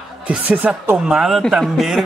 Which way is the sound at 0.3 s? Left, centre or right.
Right.